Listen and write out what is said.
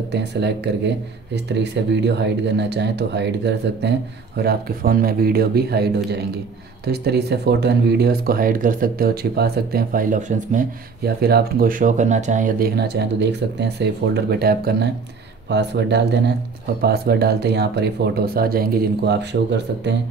सकते हैं सेलेक्ट करके। इस तरीके से वीडियो हाइड करना चाहें तो हाइड कर सकते हैं और आपके फ़ोन में वीडियो भी हाइड हो जाएंगी। तो इस तरीके से photo and videos को हाइड कर सकते हो, छिपा सकते हैं फाइल ऑप्शंस में, या फिर आप उनको शो करना चाहें या देखना चाहें तो देख सकते हैं। सेव फोल्डर पे टैप करना है, पासवर्ड डाल देना है और पासवर्ड डालते ही यहाँ पर ये फ़ोटोज़ आ जाएंगे जिनको आप शो कर सकते हैं।